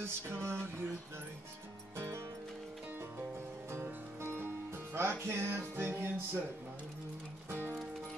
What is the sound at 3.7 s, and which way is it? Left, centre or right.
Music, right.